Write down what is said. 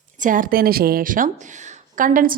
ചേർത്തതിന് ശേഷം കണ്ടൻസ്ഡ്